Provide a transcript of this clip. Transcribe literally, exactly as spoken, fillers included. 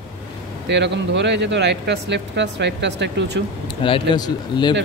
তো এরকম ধরে যে তো right crus, left crus, right ক্রাসটা একটু উঁচু। Right ক্রাস, left.